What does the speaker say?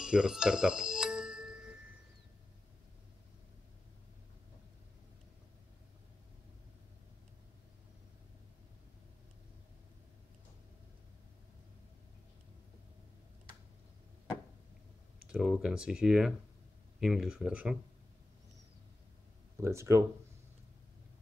First startup. So we can see here English version. Let's go.